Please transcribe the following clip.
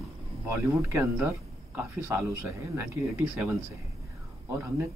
बॉलीवुड के अंदर काफ़ी सालों से है, 1987 से है और हमने।